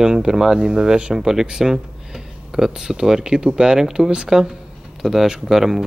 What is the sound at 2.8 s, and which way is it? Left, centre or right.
Speech, centre.